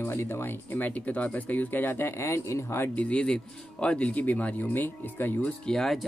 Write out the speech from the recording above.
वाली दवाएं, एमेटिक के तौर पर इसका यूज़ किया जाता है। And in heart disease, और दिल की बीमारियों में इसका यूज़ किया।